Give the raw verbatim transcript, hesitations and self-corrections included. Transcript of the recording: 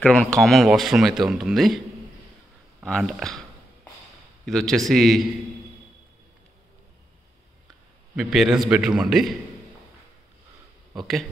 ఇక్కడ మన common washroom అయితే ఉంటుంది. అండ్ ఇది వచ్చేసి మీ పేరెంట్స్ బెడ్రూమ్ అండి. ఓకే.